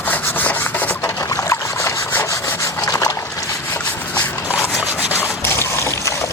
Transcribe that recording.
(no speech)